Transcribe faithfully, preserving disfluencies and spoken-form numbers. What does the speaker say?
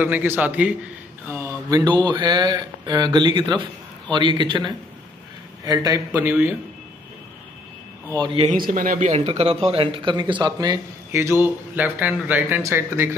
करने के साथ ही विंडो है गली की तरफ और ये किचन है, एल टाइप बनी हुई है। और यहीं से मैंने अभी एंटर करा था और एंटर करने के साथ में ये जो left hand right hand side पे देख रहे।